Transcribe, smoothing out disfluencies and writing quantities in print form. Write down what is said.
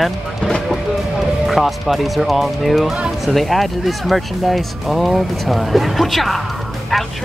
Crossbodies are all new, so they add to this merchandise all the time.